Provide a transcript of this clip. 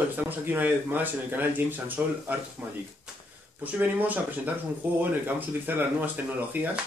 Estamos aquí una vez más en el canal James Sanzol Art of Magic. Pues hoy venimos a presentaros un juego en el que vamos a utilizar las nuevas tecnologías.